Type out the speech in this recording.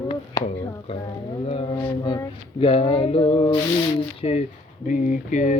সকাল আমার গেল মিছে, বিকেল।